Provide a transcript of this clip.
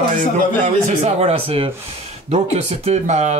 Donc, ah oui, c'est ça, voilà. Donc c'était ma.